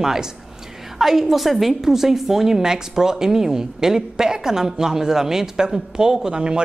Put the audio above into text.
Mais. Aí você vem para o Zenfone Max Pro M1. Ele peca no armazenamento, peca um pouco na memória.